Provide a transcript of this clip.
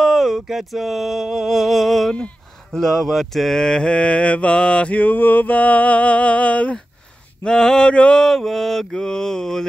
כצאן, לא הטבח יובל, נהרו.